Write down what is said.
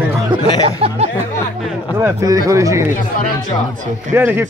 Dov'è Federico Regini? Vieni che